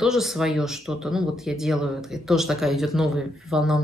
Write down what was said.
Тоже свое что-то. Ну вот я делаю, тоже такая идет новая волна.